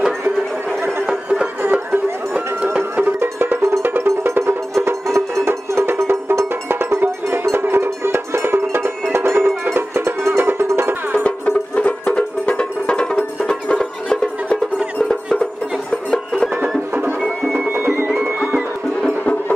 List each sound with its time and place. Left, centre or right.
1.0 s music: centre
1.6 s music: right
2.3 s music: right
3.2 s music: right
11.1 s music: left
15.9 s music: centre
16.5 s music: right